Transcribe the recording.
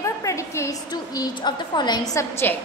Predicates to each of the following subjects.